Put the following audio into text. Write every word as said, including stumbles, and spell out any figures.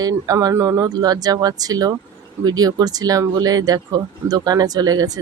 আমার ননদ লজ্জা পাচ্ছিল, ভিডিও করছিলাম বলে দেখো দোকানে চলে গেছে।